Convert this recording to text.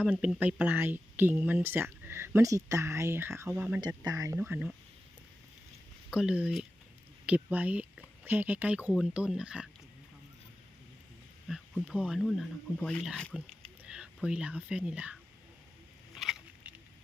มันเป็นปลายๆกิ่งมันสิตายค่ะ เขาว่ามันจะตายเนาะค่ะเนาะ ก็เลยเก็บไว้แค่ใกล้ๆโคนต้นนะคะ คุณพ่อนู่นน่ะเนาะ คุณพ่ออีหล่าพุ้น พ่ออีหล่ากับแฟนอีหล่า